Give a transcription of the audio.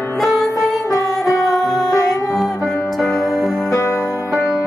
Nothing that I wouldn't do.